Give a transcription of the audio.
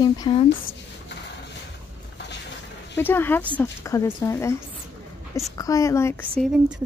£15. We don't have soft colours like this. It's quite like soothing to the